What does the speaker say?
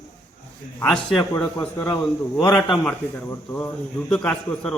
ಆಶ್ರಯ ಕೊಡೋಕ್ಕೋಸ್ಕರ ಒಂದು ಹೋರಾಟ ಮಾಡ್ತಿದ್ದಾರೆ ಹೊರತು ದುಡ್ಡು ಕಾಸುಗೋಸ್ಕರ.